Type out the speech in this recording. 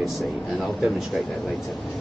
and I'll demonstrate that later.